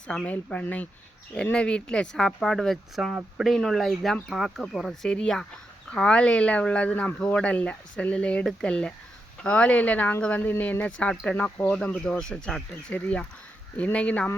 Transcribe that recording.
சமையல் பண்ணி என்ன வீட்டில் சாப்பாடு வச்சோம் அப்படின்னு உள்ள இதுதான் பார்க்க போகிறோம். சரியா? காலையில் உள்ளது நான் போடலை, செல்லில் எடுக்கலை. காலையில் நாங்கள் வந்து இன்னும் என்ன சாப்பிட்டேன்னா கோதம்பு தோசை சாப்பிட்டேன். சரியா? இன்றைக்கி நம்ம.